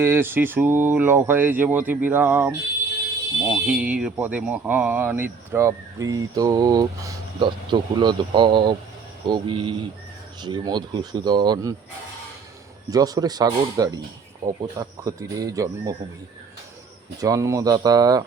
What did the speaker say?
শিশু লভয়ে যেমতি বিরাম, মহির পদে মহানিদ্রাবৃত দত্তকুলোদ্ভব কবি শ্রী মধুসূদন। যশোরে সাগরদাঁড়ি কপোতাক্ষ তীরে জন্মভূমি। জন্মদাতা।